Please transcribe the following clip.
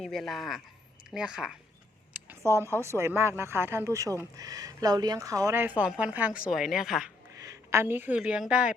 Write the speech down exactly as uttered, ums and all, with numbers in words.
มีเวลาเนี่ยค่ะ ฟอร์มเขาสวยมากนะคะ ท่านผู้ชม เราเลี้ยงเขาได้ฟอร์มค่อนข้างสวยเนี่ยค่ะ อันนี้คือเลี้ยงได้